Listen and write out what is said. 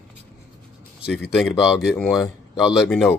So if you're thinking about getting one, y'all let me know.